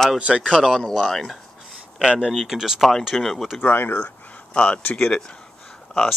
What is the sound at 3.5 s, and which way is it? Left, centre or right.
Speech, left.